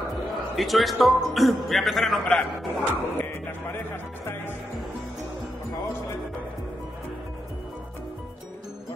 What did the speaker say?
Dicho esto, voy a empezar a nombrar las parejas que estáis. Por favor, silencio.